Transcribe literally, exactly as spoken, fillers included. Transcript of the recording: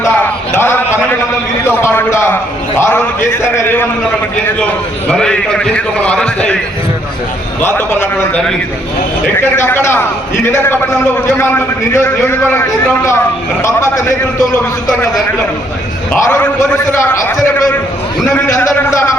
దాదాపు పన్నెండు వందల వీరితో పాటు కూడా ఆ రోజు కేసీఆర్ గారు ఏమనుకున్నటువంటి కేసులో మరి ఇక్కడ కేసులో మనం అరెస్ట్ అయ్యి వారితో పాటు నడవడం జరిగింది. ఎక్కడికక్కడ ఈ మెదక్ పట్టణంలో ఉద్యమాన్ని నియోజ- నియోజకవర్గ కేంద్రంగా మరి పద్మక్క నేతృత్వంలో విస్తృతంగా జరిపినాం. ఆ రోజు పోలీసులు ఆశ్చర్యపోయారు. ఉన్న మీరందరూ కూడా.